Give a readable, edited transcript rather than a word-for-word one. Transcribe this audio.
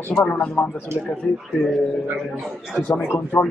Posso fare una domanda sulle casette? Ci sono i controlli?